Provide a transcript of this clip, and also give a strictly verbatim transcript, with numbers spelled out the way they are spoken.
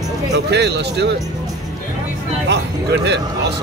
Okay, let's do it. Ah, good hit. Awesome.